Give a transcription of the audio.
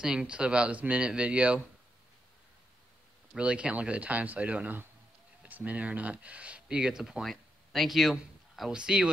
Listening to about this minute video. Really can't look at the time, so I don't know if it's a minute or not. But you get the point. Thank you. I will see you.